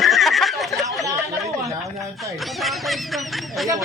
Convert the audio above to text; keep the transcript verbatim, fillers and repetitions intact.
Naunahan ako ah. Naunahan pa eh. Patay ka.